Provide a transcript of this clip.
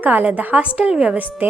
ಕಾಲದ ಹಾಸ್ಟೆಲ್ ವ್ಯವಸ್ಥೆ.